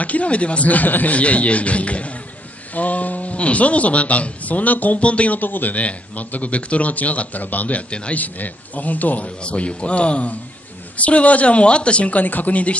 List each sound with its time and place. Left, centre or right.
0.0 s a man's voice: left
5.4 s a man's voice: left
9.4 s a man's voice: left